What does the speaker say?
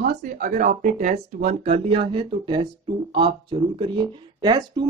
से अगर आपने टेस्ट 1 कर लिया है तो टेस्ट 2 आप जरूर करिए। टेस्ट 2।